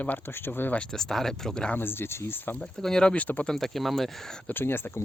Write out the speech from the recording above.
Przewartościowywać te stare programy z dzieciństwa, bo jak tego nie robisz, to potem takie mamy do czynienia z taką